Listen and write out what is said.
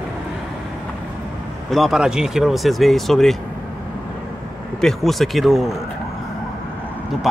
Vou dar uma paradinha aqui para vocês verem sobre o percurso aqui do parque.